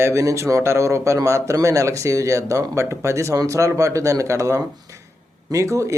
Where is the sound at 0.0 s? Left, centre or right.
Right.